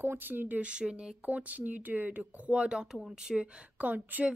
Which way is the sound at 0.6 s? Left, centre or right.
Right.